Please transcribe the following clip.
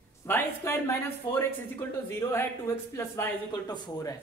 Y square minus 4x is equal to 0 है, 2x plus y is equal to 4 है।